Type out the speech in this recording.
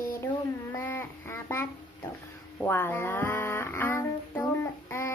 Ma abattum wala antum.